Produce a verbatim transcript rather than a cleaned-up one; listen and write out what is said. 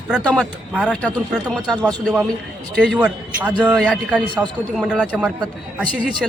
प्रथमच महाराष्ट्रातून प्रथमच आज वासुदेव आम्ही स्टेजवर आज अ, या ठिकाणी सांस्कृतिक मंडळाच्या मार्फत अशी जी.